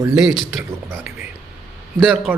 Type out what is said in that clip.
ಒಳ್ಳೆಯ ಚಿತ್ರಗಳು ಕೂಡ ಆಗಿವೆ. They are called.